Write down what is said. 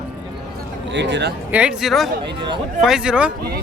80. 8050.